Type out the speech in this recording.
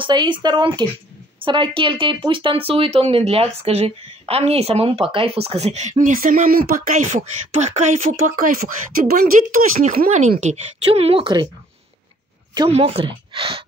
Стои в сторонке с Ракелькой, пусть танцует он медляк, скажи. А мне и самому по кайфу, скажи. Мне самому по кайфу, по кайфу, по кайфу. Ты бандитосник маленький. Чё мокрый? Чё мокрый?